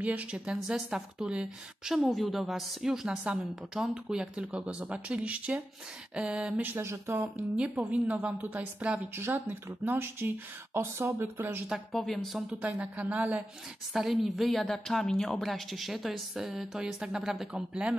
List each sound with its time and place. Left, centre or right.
0.0 s speech: right
0.6 s a woman's voice: centre
2.0 s a woman's voice: centre
6.6 s speech: right
7.5 s speech: centre
9.1 s speech: right
11.9 s a woman's voice: centre
12.4 s speech: right
13.9 s a woman's voice: centre